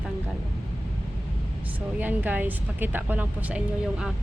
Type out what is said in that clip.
Tanggal. So, yan guys, pakita ko lang po sa inyo yung